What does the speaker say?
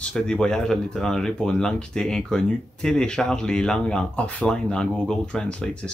Tu fais des voyages à l'étranger pour une langue qui t'est inconnue, télécharge les langues en offline dans Google Translate. C'est